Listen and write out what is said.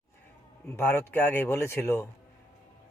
ভারতকে আগেই বলেছিল।